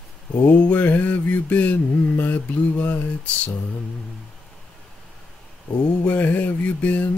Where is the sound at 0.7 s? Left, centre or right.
Left.